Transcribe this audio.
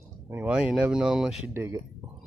Anyway, you never know unless you dig it.